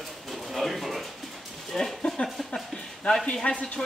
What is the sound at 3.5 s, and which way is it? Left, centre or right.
Speech, left.